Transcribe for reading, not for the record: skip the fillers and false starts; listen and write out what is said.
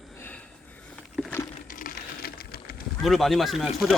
물을 많이 마시면 처져.